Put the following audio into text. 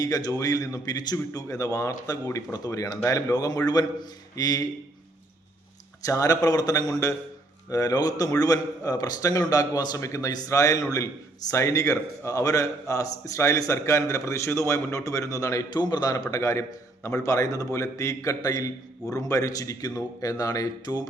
ജോലിയിൽ നിന്നും പിരിച്ചുവിട്ടു എന്ന വാർത്ത കൂടി പുറത്തു വരികയാണ്. എന്തായാലും ലോകം മുഴുവൻ ഈ ചാരപ്രവർത്തനം കൊണ്ട് ലോകത്ത് മുഴുവൻ പ്രശ്നങ്ങൾ ഉണ്ടാക്കുവാൻ ശ്രമിക്കുന്ന ഇസ്രായേലിനുള്ളിൽ സൈനികർ അവർ ഇസ്രായേലി സർക്കാരിനെതിരെ പ്രതിഷേധവുമായി മുന്നോട്ട് വരുന്നു എന്നാണ് ഏറ്റവും പ്രധാനപ്പെട്ട കാര്യം. നമ്മൾ പറയുന്നത് പോലെ തീക്കട്ടയിൽ ഉറുമ്പരിച്ചിരിക്കുന്നു എന്നാണ് ഏറ്റവും.